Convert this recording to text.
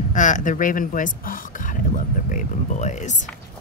The Raven Boys. Oh God, I love the Raven Boys.